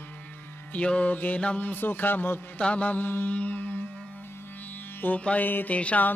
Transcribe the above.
योगिनं सुखमुत्तमम्। उपैति।